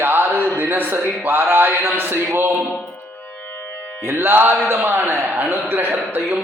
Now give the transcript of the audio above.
6 தினசரி பாராயணம் செய்வோம். எல்லா விதமான அனுகிரகத்தையும்.